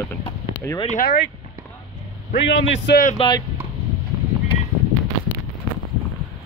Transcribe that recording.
Are you ready, Harry? Bring on this serve, mate.